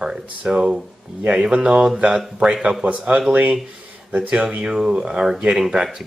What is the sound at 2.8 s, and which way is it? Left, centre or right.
Speech, right.